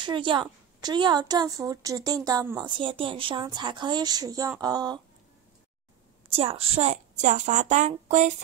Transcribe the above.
适用，只有政府指定的某些电商才可以使用哦。缴税、缴罚单规。